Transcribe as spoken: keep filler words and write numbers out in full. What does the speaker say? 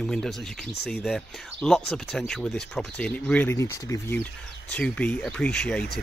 Windows, as you can see there. Lots of potential with this property, and it really needs to be viewed to be appreciated.